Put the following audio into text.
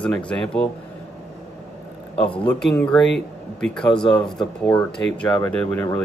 An example of looking great because of the poor tape job I did. We didn't really